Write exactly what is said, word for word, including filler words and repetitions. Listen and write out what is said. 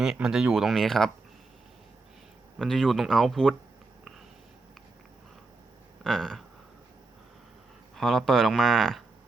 มันจะอยู่ตรงนี้ครับ มันจะอยู่ตรง output อ่า พอเราเปิดออกมา